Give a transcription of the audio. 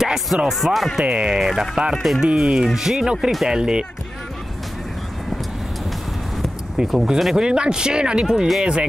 Destro forte da parte di Gino Critelli. Qui conclusione con il mancino di Pugliese,